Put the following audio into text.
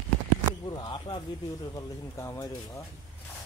বুড়ো আটা বিটি উঠে পারলে কামাই রে ভাই।